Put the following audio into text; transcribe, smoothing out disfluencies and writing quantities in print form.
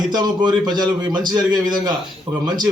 హితము కోరి ప్రజలకు మంచి జరిగే విధంగా ఒక మంచి.